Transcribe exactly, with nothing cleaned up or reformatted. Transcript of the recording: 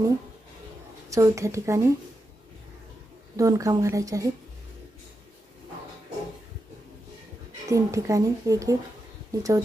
आणि चौथ्या ठिकाणी दोन खांब घालायचे आहेत. तीन ठिकाणी एक एक आणि चौथ्या.